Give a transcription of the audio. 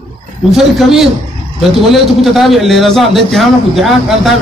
وفرق كبير. بتقول لي انت كنت تابع لنظام، ده اتهامك وادعاءك، أنا تابع.